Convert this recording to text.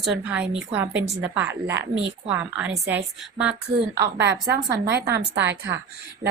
จญภัยมีความเป็นศิลปะและมีความ Art มากขึ้น ออกแบบสร้างสรรค์ได้ตามสไตล์ค่ะ